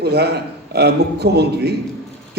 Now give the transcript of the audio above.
মুখ্যমন্ত্রী।